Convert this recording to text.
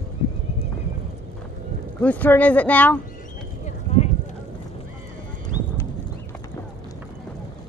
Whose turn is it now?